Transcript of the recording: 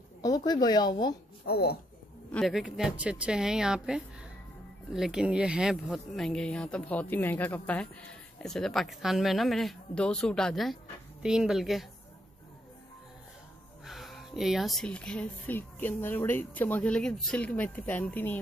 और वो कोई बोया वो देखो कितने अच्छे अच्छे हैं यहाँ पे, लेकिन ये हैं बहुत महंगे। यहाँ तो बहुत ही महंगा कपड़ा है। ऐसे तो पाकिस्तान में ना मेरे 2 सूट आ जाएं, 3 बल्कि। ये यहाँ सिल्क है, सिल्क के अंदर बड़े चमक है, लेकिन सिल्क मैं इतनी पहनती नहीं।